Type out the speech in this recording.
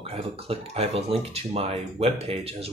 I have a link to my webpage as